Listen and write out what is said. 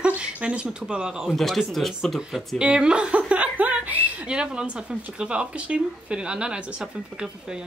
Wenn nicht mit Tupperware aufgewachsen Unterstützt durch ist. Produktplatzierung. Eben. Jeder von uns hat 5 Begriffe aufgeschrieben für den anderen. Also ich habe 5 Begriffe für